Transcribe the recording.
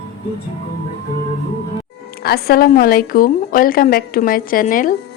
আসসালামু আলাইকুম, welcome back to my channel.